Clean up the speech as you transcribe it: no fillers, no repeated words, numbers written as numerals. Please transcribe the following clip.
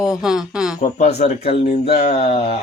ಹಾಂ ಹಾಂ ಕೊಪ್ಪ ಸರ್ಕಲ್ನಿಂದ.